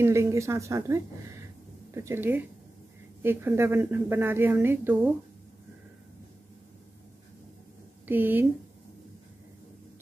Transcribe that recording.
लेंगे साथ साथ में। तो चलिए एक फंदा बना लिया हमने, 2 3।